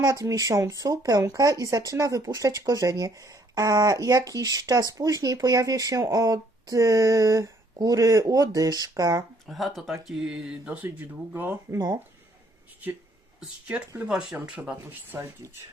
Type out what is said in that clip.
Ponad miesiącu pęka i zaczyna wypuszczać korzenie, a jakiś czas później pojawia się od góry łodyżka. Aha, to taki dosyć długo. No. Z cierpliwością trzeba to sadzić.